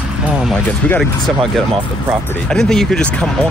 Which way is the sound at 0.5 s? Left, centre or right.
Centre.